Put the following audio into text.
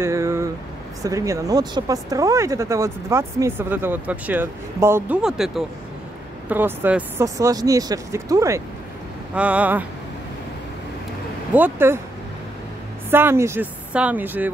Современно. Но вот что построить, вот это вот 20 месяцев, вот это вот вообще балду вот эту, просто со сложнейшей архитектурой. Вот сами же.